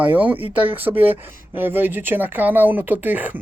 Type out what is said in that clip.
I tak jak sobie wejdziecie na kanał, no to tych